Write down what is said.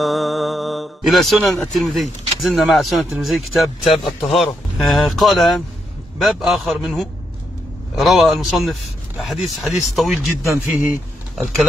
إلى سنن الترمذي، زلنا مع سنن الترمذي كتاب الطهارة. قال باب آخر منه، روى المصنف حديث طويل جدا فيه الكلام.